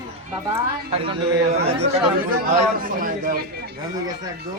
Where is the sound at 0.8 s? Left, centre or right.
Centre.